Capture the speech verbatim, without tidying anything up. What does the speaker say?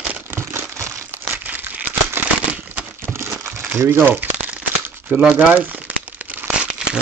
Here we go. Good luck, guys.